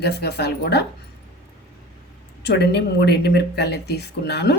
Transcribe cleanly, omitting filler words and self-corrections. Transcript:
గసగసాలు కూడా చూడండి, 3 ఎండుమిరపకాయలు తీసుకున్నాను.